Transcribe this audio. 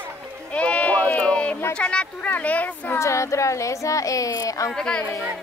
Mucha naturaleza. Mucha naturaleza, aunque.